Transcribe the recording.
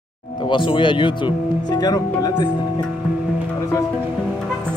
Te voy a subir a YouTube. Sí, claro, adelante. Gracias.